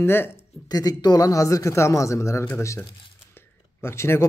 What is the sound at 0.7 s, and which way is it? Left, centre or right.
A man's voice, left.